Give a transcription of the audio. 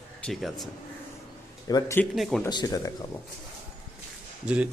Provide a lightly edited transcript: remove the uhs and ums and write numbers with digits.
ঠিক আছে। এবার ঠিক নেই কোনটা সেটা দেখাবো। যদি।